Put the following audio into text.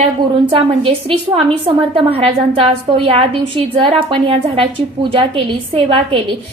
गुरूंचा म्हणजे श्री स्वामी समर्थ महाराजांचा असतो. या दिवशी जर आपण या झाडाची पूजा केली, सेवा केली.